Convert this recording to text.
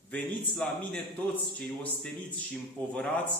Veniți la mine toți cei osteniți și împovărați,